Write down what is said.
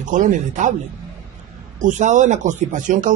Colon irritable. Usado en la constipación.